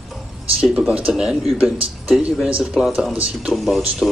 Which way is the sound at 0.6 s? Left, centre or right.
Right.